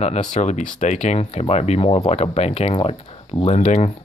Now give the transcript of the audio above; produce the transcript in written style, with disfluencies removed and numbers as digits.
Not necessarily be staking. It might be more of like a banking, like lending.